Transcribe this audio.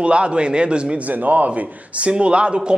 Simulado Enem 2019, simulado.